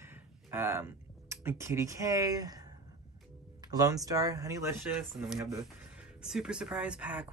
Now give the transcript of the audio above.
Kitty K, Lone Star, Honeylicious, and then we have the super surprise pack.